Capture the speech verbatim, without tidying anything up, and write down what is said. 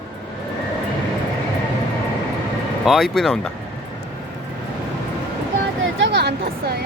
아, 이쁘게 나온다. 오빠들 저거 안 탔어요?